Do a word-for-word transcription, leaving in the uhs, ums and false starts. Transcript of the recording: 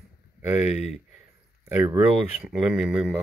A, a really, let me move my